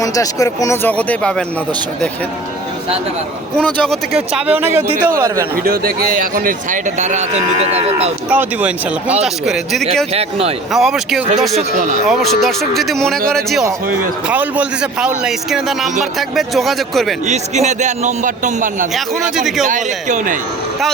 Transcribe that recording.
50 করে কোনো জগতেই পাবেন না দর্শক, দেখেন কোনো জগতে কেউ চাবেও না, কেউ দিতেও পারবে না। ভিডিও দেখে এখন এই সাইডে দাঁড়া আছে, নিতে যাবে তাও দিব। তাও দিব ইনশাল্লাহ 50 করে যদি কেউ ফেক নয়। হ্যাঁ, অবশ্যই কেউ দর্শক ছবি বেচবো না। অবশ্যই দর্শক যদি মনে করে যে ছবি বেচবো। ফাউল বলতেছে, ফাউল না, স্ক্রিনে তার নাম্বার থাকবে, যোগাযোগ করবেন। স্ক্রিনে দেওয়ার নম্বর টম্বার না, এখনো যদি কেউ বলে। ডাইরেক্ট কেউ নেই। তাও।